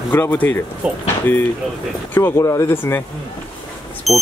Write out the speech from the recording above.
グラブ手入れ。そう。今日はこれあれですね。スポー